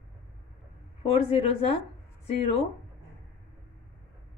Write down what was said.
4 zeros are 0.